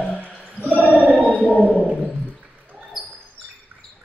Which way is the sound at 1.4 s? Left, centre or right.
Left.